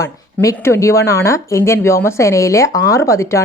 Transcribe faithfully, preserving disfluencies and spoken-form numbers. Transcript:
MiG twenty one ആണ് Indian വ്യോമസേനയിലെ ആറ് പതിറ്റാണ്ട്.